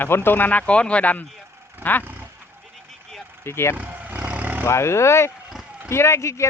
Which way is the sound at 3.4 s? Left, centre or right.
Left.